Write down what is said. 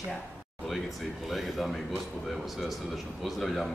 Kolegice i kolege, dame i gospodo, evo sve vas srdačno pozdravljam.